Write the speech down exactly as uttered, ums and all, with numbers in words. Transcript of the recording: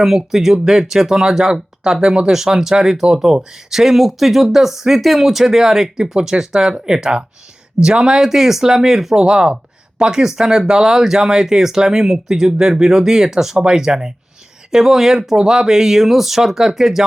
মুক্তিযুদ্ধের চেতনা যা তাদের মধ্যে সঞ্চারিত হতো, সেই মুক্তিযুদ্ধের স্মৃতি মুছে দেওয়ার একটি প্রচেষ্টার এটা। জামায়াতে ইসলামীর প্রভাব, পাকিস্তানের দালাল জামায়াতে ইসলামী মুক্তিযুদ্ধের বিরোধী, এটা সবাই জানে, এবং এর প্রভাব এই ইউনূস সরকারকে।